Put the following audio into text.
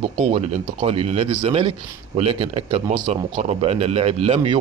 بقوة للانتقال إلى نادي الزمالك، ولكن أكد مصدر مقرب بأن اللاعب لم.